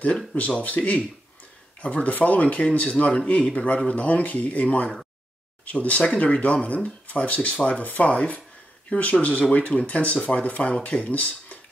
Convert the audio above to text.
Resolves to E. However, the following cadence is not in E, but rather in the home key, A minor. So the secondary dominant, 5-6-5 of 5, here serves as a way to intensify the final cadence.